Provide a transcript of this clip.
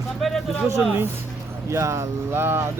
20 বছর নি? ইয়া আল্লাহ।